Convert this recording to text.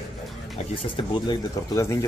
Aquí está este bootleg de Tortugas Ninja.